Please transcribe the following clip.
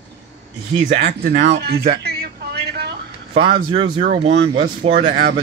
He's acting out. He's at Are you calling about? 5001 West Florida Avenue.